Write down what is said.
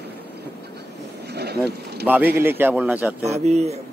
भाभी के लिए क्या बोलना चाहते हैं? भाभी।